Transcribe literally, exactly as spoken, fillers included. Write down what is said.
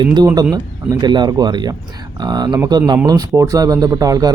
എന്തുകൊണ്ടെന്ന് നിങ്ങൾക്ക് എല്ലാവർക്കും അറിയാം. ആ, നമുക്ക് നമ്മളും സ്പോർട്സുമായി ബന്ധപ്പെട്ട ആൾക്കാർ.